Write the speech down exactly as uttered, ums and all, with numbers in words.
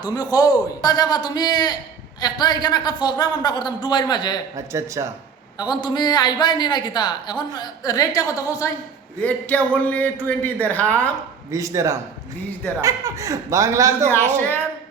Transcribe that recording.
তুমি কই তা যাবা তুমি? একটা এখানে একটা প্রোগ্রাম আমরা করতাম দুবাইয়ের মাঝে। আচ্ছা আচ্ছা। এখন তুমি আইবাই নি না কিতা? এখন রেটটা কত কও চাই? রেটটা অনলি টোয়েন্টি দেড়হাম। বিশ দেরাম। বিশ দেড়হাম। বাংলা তো যদি আসেন।